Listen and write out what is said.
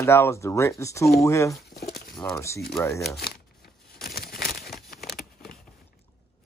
To rent this tool here. My receipt right here.